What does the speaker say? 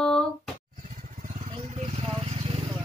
English House Chicken.